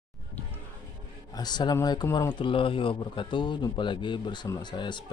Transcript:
Assalamualaikum warahmatullahi wabarakatuh. Jumpa lagi bersama saya.